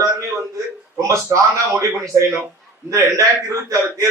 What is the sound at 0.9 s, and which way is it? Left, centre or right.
A man's voice, right.